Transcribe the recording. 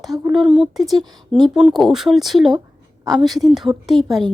কথাগুলোর মধ্যে যে নিপুণ কৌশল ছিল আমি সেদিন ধরতেই পারিনি।